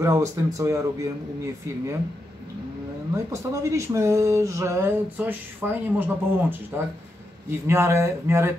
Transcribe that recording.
Grało z tym, co ja robiłem u mnie w firmie. No i postanowiliśmy, że coś fajnie można połączyć, tak? I w miarę.